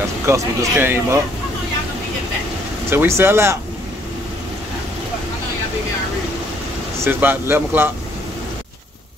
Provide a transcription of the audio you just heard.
Got some customers just came up. So we sell out. Since about 11 o'clock.